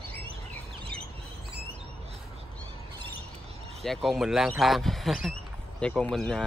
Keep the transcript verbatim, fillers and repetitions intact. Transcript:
Cha con mình lang thang. Cha con mình.